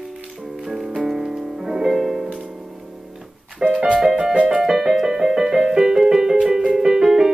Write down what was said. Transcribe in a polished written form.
(no speech)